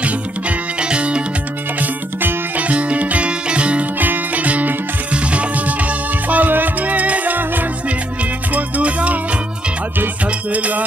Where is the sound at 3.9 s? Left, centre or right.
Right.